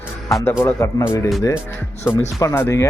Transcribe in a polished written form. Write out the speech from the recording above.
அந்த போல் கட்டின வீடு இது. ஸோ மிஸ் பண்ணாதீங்க.